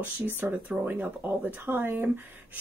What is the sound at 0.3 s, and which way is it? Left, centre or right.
Speech, right.